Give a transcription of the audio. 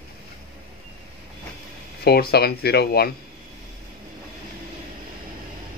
4701.